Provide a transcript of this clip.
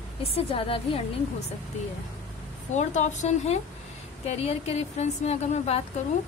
इससे ज़्यादा भी अर्निंग हो सकती है। फोर्थ ऑप्शन है करियर के रेफरेंस में अगर मैं बात करूं।